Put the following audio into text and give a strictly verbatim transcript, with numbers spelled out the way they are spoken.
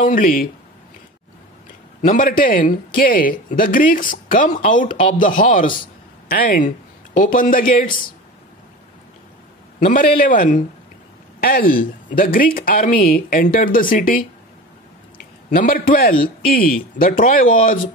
Soundly. Number ten K. The Greeks come out of the horse and open the gates. Number eleven L. The Greek army entered the city. Number twelve E. The Troy was.